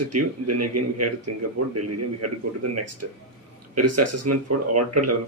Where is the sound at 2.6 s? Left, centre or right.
Right.